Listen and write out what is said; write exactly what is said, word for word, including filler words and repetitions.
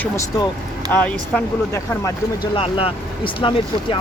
সমস্ত স্থানগুলো দেখার মাধ্যমে যেন আল্লাহ ইসলামের প্রতি।